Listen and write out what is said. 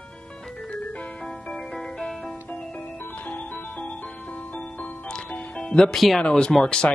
The piano is more exciting.